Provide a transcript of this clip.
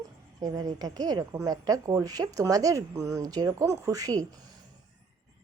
এবার এটাকে এরকম একটা গোল শেপ, তোমাদের যেরকম খুশি।